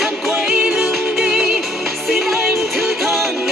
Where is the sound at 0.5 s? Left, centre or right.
Centre.